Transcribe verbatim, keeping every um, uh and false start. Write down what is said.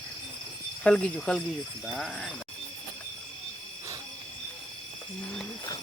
હલગી જો, હલગી જો.